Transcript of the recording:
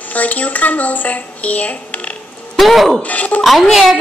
Could you come over here? Boo! I'm here.